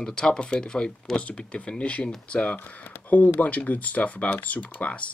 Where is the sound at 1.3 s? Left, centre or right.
Left.